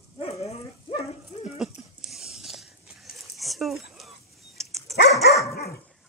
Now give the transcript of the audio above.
So.